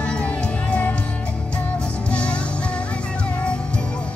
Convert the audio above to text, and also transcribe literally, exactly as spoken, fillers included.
And I was trying to understand.